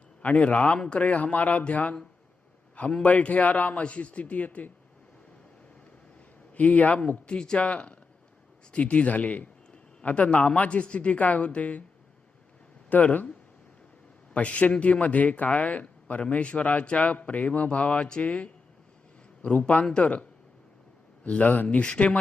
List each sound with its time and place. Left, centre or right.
0.2 s a man's voice: left
3.0 s a man's voice: left
6.5 s a man's voice: left
7.3 s a man's voice: left
12.9 s a man's voice: left
14.3 s a man's voice: left
21.2 s a man's voice: left
21.8 s speech: left